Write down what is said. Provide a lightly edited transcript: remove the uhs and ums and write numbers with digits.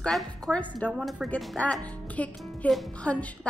Subscribe, of course, don't want to forget that. Kick, hit, punch.